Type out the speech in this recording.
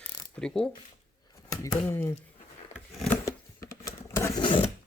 그리고 이거는.